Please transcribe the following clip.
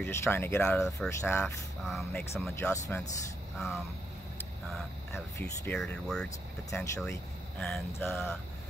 You're just trying to get out of the first half, make some adjustments, have a few spirited words potentially, and